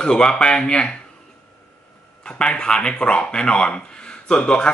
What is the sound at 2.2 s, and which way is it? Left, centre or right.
Speech, centre.